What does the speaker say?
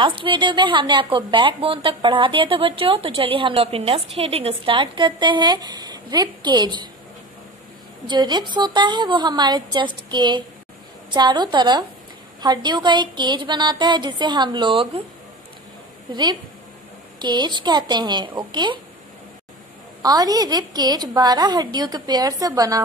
Last video में हमने आपको बैकबोन तक पढ़ा दिया था बच्चों, तो चलिए हम लोग अपनी next heading start करते हैं, रिब केज। जो रिब्स होता है वो हमारे चेस्ट के चारों तरफ हड्डियों का एक केज बनाता है जिसे हम लोग रिब केज कहते हैं। ओके, और ये रिब केज 12 हड्डियों के पेयर से बना।